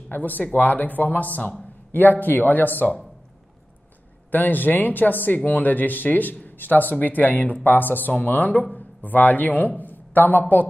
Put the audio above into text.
Aí você guarda a informação. E aqui, olha só. Tangente à segunda de x, está subtraindo, passa somando, vale 1. Está uma